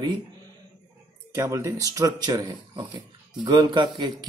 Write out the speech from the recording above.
क्या बोलते हैं, स्ट्रक्चर है। ओके, गर्ल का।